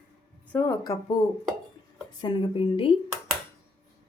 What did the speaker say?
So ఒక cup శనగపిండి.